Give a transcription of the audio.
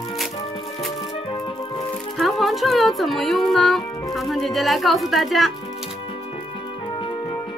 弹簧秤要怎么用呢？糖糖姐姐来告诉大家。